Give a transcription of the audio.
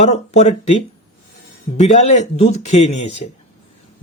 পরেরটি, বিড়ালে দুধ খেয়ে নিয়েছে।